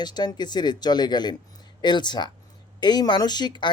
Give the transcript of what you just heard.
আইনস্টাইনকে ছেড়ে চলে গেলেন এলসা। এই মানসিক।